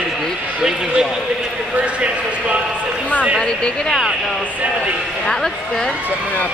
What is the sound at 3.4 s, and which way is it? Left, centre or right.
Speech, centre.